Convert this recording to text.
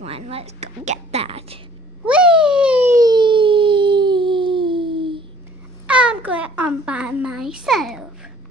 One, let's go get that. Whee! I'm going on by myself.